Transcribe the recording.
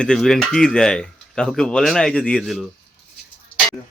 বিরিয়ানি কি দেয় কাউকে বলে না, এই যে দিয়ে দিল।